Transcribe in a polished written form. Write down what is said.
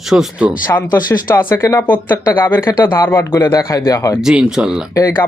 সুস্থ। শান্তশিষ্ট আছে কিনা প্রত্যেকটা গাভীর ক্ষেত্রে ধারবাট গুলো দেখাই দেওয়া হয়। জি ইনশাল্লাহ। এই।